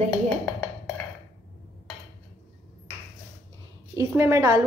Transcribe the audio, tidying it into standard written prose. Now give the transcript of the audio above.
दही है। इसमें मैं डालूँ।